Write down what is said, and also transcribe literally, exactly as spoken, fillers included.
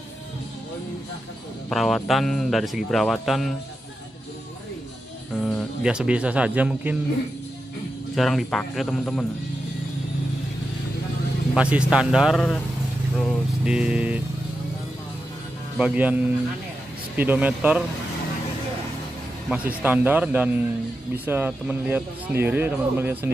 Perawatan, dari segi perawatan eh, biasa-biasa saja, mungkin jarang dipakai teman-teman. Masih standar. Terus di bagian speedometer masih standar dan bisa teman lihat sendiri, teman-teman lihat sendiri.